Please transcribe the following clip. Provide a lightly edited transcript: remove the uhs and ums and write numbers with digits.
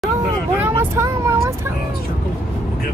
We're almost home. We're almost home. Circle.